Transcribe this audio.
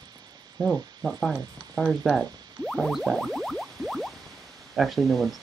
No, not fire. Fire's bad. Fire's bad. Actually, no one's.